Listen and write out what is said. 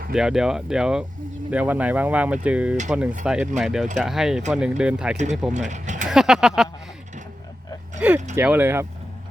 เดี๋ยววันไหนว่างๆมาเจอพ่อหนึ่งสไตล์เอสใหม่เดี๋ยวจะให้พ่อหนึ่งเดินถ่ายคลิปให้ผมหน่อย แจ๋วเลยครับ